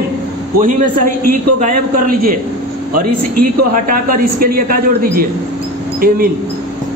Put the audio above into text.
वही में सही ई को गायब कर लीजिए और इस ई को हटाकर इसके लिए क्या जोड़ दीजिए, एमिन।